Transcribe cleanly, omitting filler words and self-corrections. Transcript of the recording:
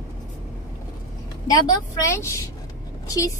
Double French cheese.